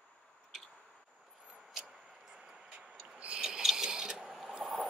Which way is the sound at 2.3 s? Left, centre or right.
Right.